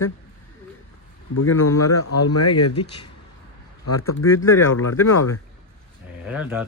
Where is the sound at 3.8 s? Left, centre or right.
Left.